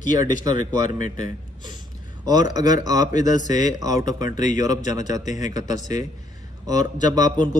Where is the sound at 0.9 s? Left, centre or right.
Left.